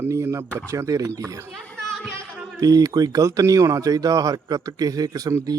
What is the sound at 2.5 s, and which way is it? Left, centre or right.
Speech, right.